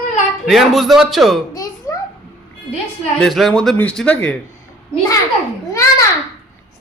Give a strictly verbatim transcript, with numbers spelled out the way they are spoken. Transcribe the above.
রিয়ান, বুঝতে পারছো? দেশলাই। দেশলাইয়ের মধ্যে মিষ্টি থাকে? মিষ্টি থাকে। না না।